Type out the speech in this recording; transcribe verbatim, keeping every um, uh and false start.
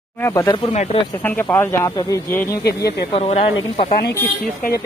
मैं Badarpur metro station के पास, जहाँ पे अभी जे एन यू के लिए पेपर हो रहा है, लेकिन पता नहीं किस चीज़ का ये।